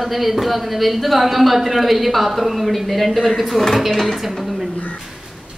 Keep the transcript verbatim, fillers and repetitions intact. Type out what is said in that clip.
വലുത് വാങ്ങുന്നത് വലുത് വാങ്ങാൻ പാകത്തിനുള്ള വലിയ പാത്രമൊന്നും ഇവിടെ ഇല്ല. രണ്ടുപേർക്ക് ചോറ് വയ്ക്കാൻ വലിയ ചെമ്പൊന്നും വേണ്ടില്ല.